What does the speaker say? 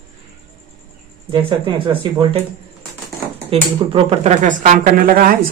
देख सकते हैं 180 वोल्टेज, ये बिल्कुल प्रॉपर तरह से काम करने लगा है।